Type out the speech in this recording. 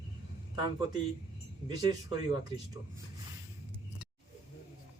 তার প্রতি বিশেষ করিও আকৃষ্ট।